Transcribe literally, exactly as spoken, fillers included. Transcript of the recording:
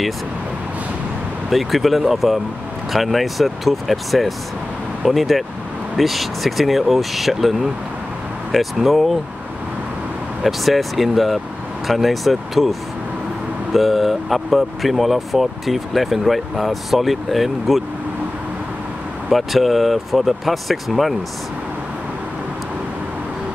Is the equivalent of a canine tooth abscess, only that this sixteen-year-old Shetland has no abscess in the canine tooth. The upper premolar four teeth left and right are solid and good. But uh, for the past six months,